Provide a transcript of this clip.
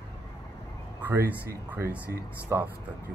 Crazy, crazy stuff that you